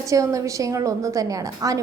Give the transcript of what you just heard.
ചർച്ചയാവുന്ന വിഷയങ്ങളിൽ ഒന്ന് തന്നെയാണ്.